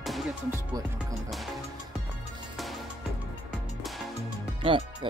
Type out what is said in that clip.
I get some split and I'll come back. Alright, got